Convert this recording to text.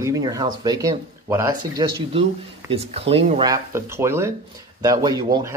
Leaving your house vacant, what I suggest you do is cling wrap the toilet. That way you won't have